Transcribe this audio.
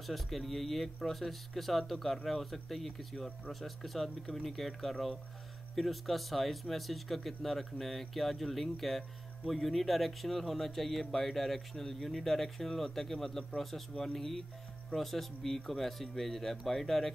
Process के लिए। ये एक प्रोसेस के साथ तो कर रहा है, हो सकता है ये किसी और प्रोसेस के साथ भी कम्युनिकेट कर रहा हो। फिर उसका साइज़ मैसेज का कितना रखना है, क्या जो लिंक है वो यूनिडायरेक्शनल होना चाहिए, by directional. Unidirectional होता है कि मतलब प्रोसेस 1 ही प्रोसेस बी को मैसेज भेज रहा है। बाई।